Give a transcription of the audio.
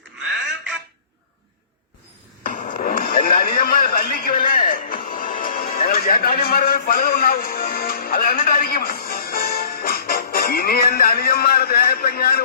എന്റെ അനുജന്മാരെ തല്ലിക്കുമല്ലേ? ഞങ്ങൾ ചേട്ടാനിമാരെ പലതും ഉണ്ടാവും, അത് കണ്ടിട്ടായിരിക്കും. ഇനി എന്റെ അനുജന്മാരുടെ ദേഹത്തെ ഞാൻ.